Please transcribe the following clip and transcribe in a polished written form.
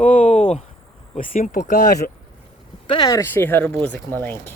О, усім покажу. Перший гарбузик маленький.